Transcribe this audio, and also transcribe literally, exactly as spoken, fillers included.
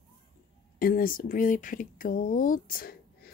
In this really pretty gold.